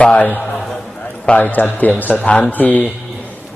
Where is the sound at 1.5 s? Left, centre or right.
Left.